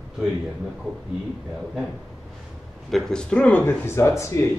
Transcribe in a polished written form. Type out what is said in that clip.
To je jednako ILM. Dakle, struja magnetizacije.